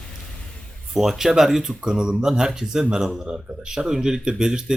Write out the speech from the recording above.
Fuat Çeber YouTube kanalımdan herkese merhabalar arkadaşlar. Öncelikle belirtelim.